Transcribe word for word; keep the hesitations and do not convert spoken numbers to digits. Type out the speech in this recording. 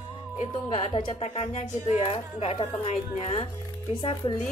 Itu nggak ada cetakannya gitu ya, nggak ada pengaitnya, bisa beli.